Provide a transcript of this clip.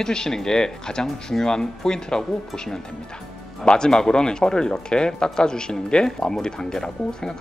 해주시는 게 가장 중요한 포인트라고 보시면 됩니다. 마지막으로는 혀를 이렇게 닦아주시는 게 마무리 단계라고 생각합니다.